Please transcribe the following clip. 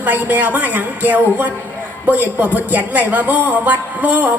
ใบแมวมาหยังแก้ววัดบ่เห็นบ่เพิ่นเขียนไว้ว่าบ่วัดบ่